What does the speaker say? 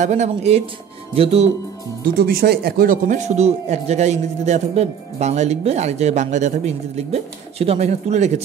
7 এবং 8 যেহেতু দুটো বিষয় একই রকমের, শুধু এক জায়গায় ইংরেজিতে দেওয়া থাকবে বাংলায় লিখবে, আরেক জায়গায় বাংলায় দেওয়া থাকবে ইংরেজিতে লিখবে, সেহেতু আমরা এখানে তুলে রেখেছি।